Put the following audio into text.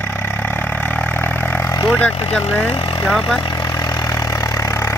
दो ट्रैक्टर चल रहे हैं यहाँ पर।